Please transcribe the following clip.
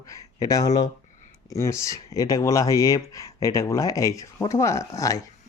এটা হলো, এটাকে বলা হয় এফ, এটাকে বলা হয় এইচ অথবা আই।